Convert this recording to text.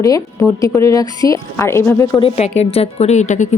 ভর্তি করে রাখছি। আর এভাবে করে প্যাকেটজাত করে এটাকে।